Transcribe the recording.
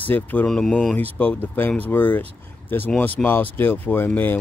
Set foot on the moon, he spoke the famous words, "That's one small step for a man,